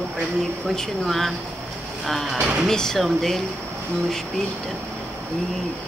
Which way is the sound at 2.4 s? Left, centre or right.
Right.